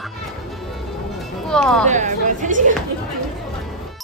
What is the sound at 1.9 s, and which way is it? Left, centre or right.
Speech, right.